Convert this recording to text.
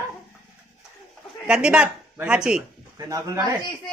गंदी बात। हाची।